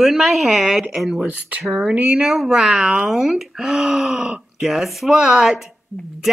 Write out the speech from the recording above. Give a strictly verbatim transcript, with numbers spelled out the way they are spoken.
In my head and was turning around. Guess what?